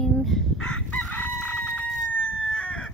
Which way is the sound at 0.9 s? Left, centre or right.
Left.